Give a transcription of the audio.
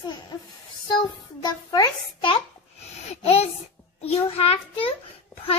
So the first step is you have to punch.